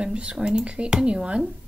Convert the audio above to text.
I'm just going to create a new one.